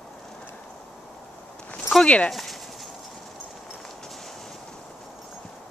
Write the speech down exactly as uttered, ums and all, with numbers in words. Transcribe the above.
Go get it.